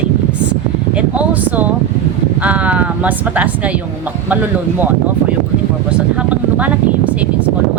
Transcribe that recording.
Savings. And also, mas mataas nga yung malo-loan mo, no, for your multipurpose loan. Habang lumalaki yung savings mo,